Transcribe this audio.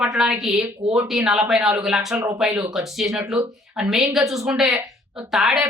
పట్టడానికి 1,44,00,000 రూపాయలు ఖర్చు చేసినట్లు. అండ్ మెయిన్గా చూసుకుంటే తాడే.